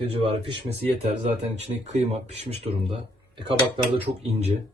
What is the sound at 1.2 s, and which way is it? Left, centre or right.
Speech, right.